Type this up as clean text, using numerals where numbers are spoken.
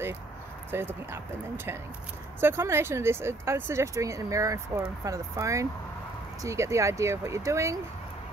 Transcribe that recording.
So he's looking up and then turning. So a combination of this, I would suggest doing it in a mirror or in front of the phone, so you get the idea of what you're doing.